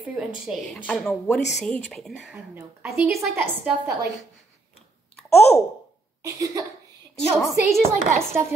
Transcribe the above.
Fruit and sage. I don't know. What is sage, Peyton? I have no. I think it's like that stuff that like. Oh! No, sage is like that stuff.